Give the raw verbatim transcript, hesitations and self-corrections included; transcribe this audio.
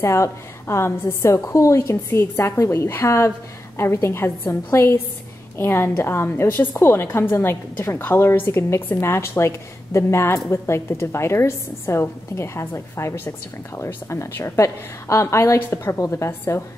Out. Um, this is so cool. You can see exactly what you have. Everything has its own place, and um, it was just cool. And it comes in like different colors. You can mix and match like the mat with like the dividers. So I think it has like five or six different colors. I'm not sure, but um, I liked the purple the best, so